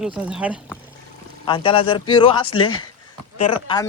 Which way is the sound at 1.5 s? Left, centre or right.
Centre.